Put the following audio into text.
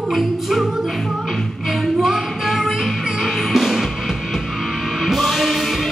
Going through the fog and wondering. What is